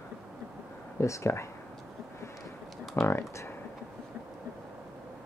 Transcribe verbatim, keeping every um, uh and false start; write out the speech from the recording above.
This guy. All right.